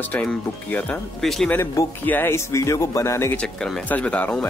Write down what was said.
Time book किया था, specially मैंने बुक किया है इस वीडियो को बनाने के चक्कर में, सच बता रहा हूँ मैं।